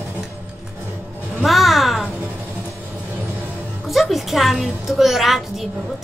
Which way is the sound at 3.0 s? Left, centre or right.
Right.